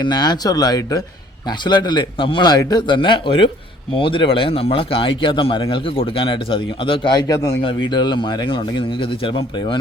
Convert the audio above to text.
നാച്ചുറലായിട്ടല്ലേ നമ്മളായിട്ട് തന്നെ ഒരു മോതിരവളയം നമ്മളെ കായ്ക്കാത്ത മരങ്ങൾക്ക് കൊടുക്കാനായിട്ട് സാധിക്കും. അത് കായ്ക്കാത്ത നിങ്ങളുടെ വീടുകളിൽ മരങ്ങളുണ്ടെങ്കിൽ നിങ്ങൾക്കിത് ചിലപ്പം പ്രയോജനം.